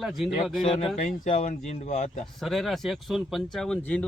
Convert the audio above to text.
ઝીંડવા ગણ્યા હતા? 155 જીંડવા હતા. સરેરાશ 155 ઝીંડવા.